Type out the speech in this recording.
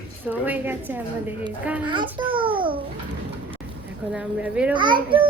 তো হয়ে গেছে আমাদের কাজ, এখন আমরা বেরোবো।